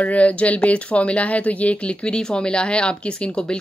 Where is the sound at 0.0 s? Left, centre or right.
Left.